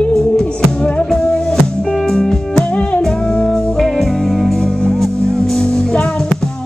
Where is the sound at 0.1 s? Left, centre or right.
Centre.